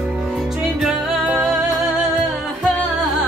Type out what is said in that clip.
Dreamed of.